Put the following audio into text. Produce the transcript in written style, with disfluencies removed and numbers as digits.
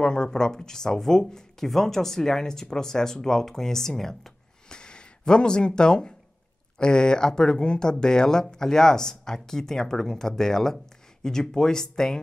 Amor Próprio Te Salvou, que vão te auxiliar neste processo do autoconhecimento. Vamos então à pergunta dela. Aliás, aqui tem a pergunta dela e depois tem